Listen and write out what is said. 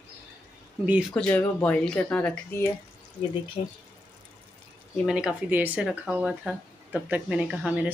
Beef को जो है वो बॉईल करना रख दिया है। ये देखें, ये मैंने काफ़ी देर से रखा हुआ था, तब तक मैंने कहा मेरे।